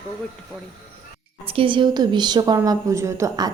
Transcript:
করবো একটু পরে। আজকে যেহেতু বিশ্বকর্মা পুজো, তো।